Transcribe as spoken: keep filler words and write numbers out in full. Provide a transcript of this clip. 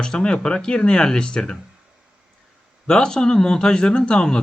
Doğaçlama yaparak yerine yerleştirdim. Daha sonra montajlarını tamamladım.